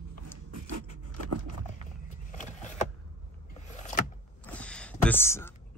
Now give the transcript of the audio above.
This